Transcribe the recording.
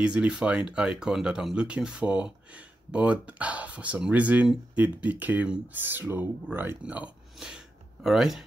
Easily find icon that I'm looking for, but for some reason it became slow right now. All right.